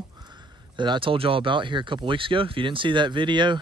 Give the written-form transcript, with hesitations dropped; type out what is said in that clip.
that I told y'all about here a couple weeks ago. If you didn't see that video,